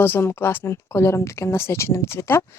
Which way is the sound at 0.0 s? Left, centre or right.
Left.